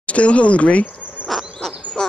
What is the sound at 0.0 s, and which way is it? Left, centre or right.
Speech, left.